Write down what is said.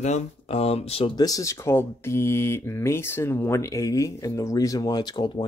Them. So this is called the Meixin 180, and the reason why it's called